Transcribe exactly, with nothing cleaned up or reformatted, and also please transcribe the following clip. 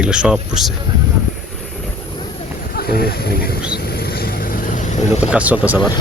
এগুলো সব পড়ছে, এই যে এগুলো পড়ছে। ওই নতুন কাজ চলতেছে আবার।